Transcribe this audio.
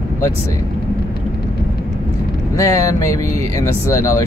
Let's see. And then maybe, and this is another